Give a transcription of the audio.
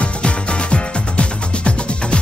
(no speech)